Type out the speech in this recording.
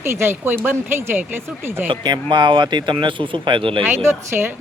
છૂટી જાય, કોઈ બંધ થઈ જાય એટલે છૂટી જાય. તો કેમ્પમાં આવવાથી તમને શું શું ફાયદો લઈ ફાયદો જ છે.